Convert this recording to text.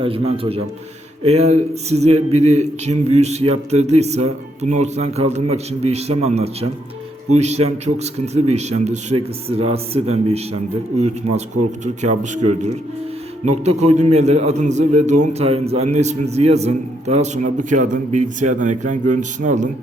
Ercüment Hocam. Eğer size biri cin büyüsü yaptırdıysa bunu ortadan kaldırmak için bir işlem anlatacağım. Bu işlem çok sıkıntılı bir işlemdir. Sürekli sizi rahatsız eden bir işlemdir. Uyutmaz, korkutur, kabus gördürür. Nokta koyduğum yerlere adınızı ve doğum tarihinizi, anne isminizi yazın. Daha sonra bu kağıdın bilgisayardan ekran görüntüsünü alın.